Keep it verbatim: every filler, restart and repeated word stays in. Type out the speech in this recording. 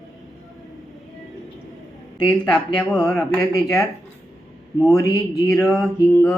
तेल तापल्यावर आपल्याला त्याच्यात मोहरी, जिरं, हिंग.